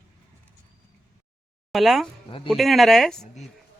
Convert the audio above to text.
मला कुठे नेणार आहेस?